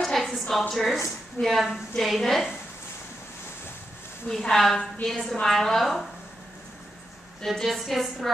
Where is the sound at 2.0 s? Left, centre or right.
Centre.